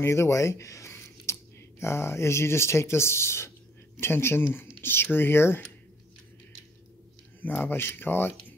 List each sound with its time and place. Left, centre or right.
0.0 s speech: left
7.4 s speech: left